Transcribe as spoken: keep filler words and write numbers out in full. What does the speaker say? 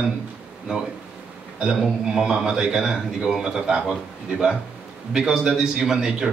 No, alam mo mamamatay ka na, hindi ka matatakot, di ba? Because that is human nature.